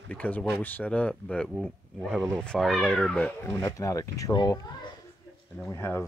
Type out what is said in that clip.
because of where we set up, but we'll have a little fire later, but we're nothing out of control. And then we have